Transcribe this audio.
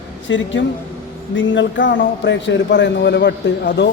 ശരിക്കും നിങ്ങൾക്കാണോ പ്രേക്ഷകർ പറയുന്ന പോലെ വട്ട്, അതോ?